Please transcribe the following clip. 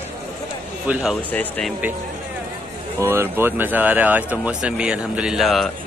Full house है इस time पे और बहुत मज़ा आ रहा है। आज तो मौसम भी अल्हम्दुलिल्लाह।